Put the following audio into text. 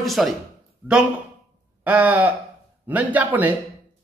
Ci sori. Donc nañ jàpp ne.